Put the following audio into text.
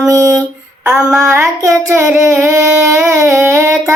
তুমি আমাকে ছেড়ে।